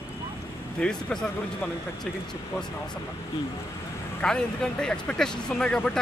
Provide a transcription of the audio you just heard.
దేవిశ్రీ ప్రసాద్ గురించి మనం ప్రత్యేకించి చెప్పుకోవాల్సిన అవసరం లేదు. కానీ ఎందుకంటే ఎక్స్పెక్టేషన్స్ ఉన్నాయి కాబట్టి.